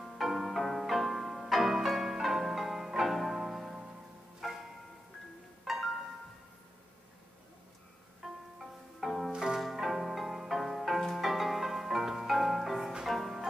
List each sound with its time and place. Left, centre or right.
0.0 s music: centre
1.6 s music: centre
5.7 s music: centre
8.2 s music: centre
9.3 s music: centre
9.6 s music: centre